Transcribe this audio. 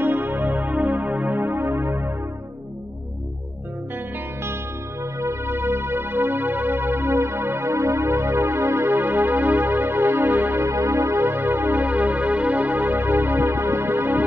(no speech)